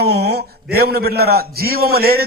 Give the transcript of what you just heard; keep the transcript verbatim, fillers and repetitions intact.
దేవుని బిడ్డలారా, జీవము లేని.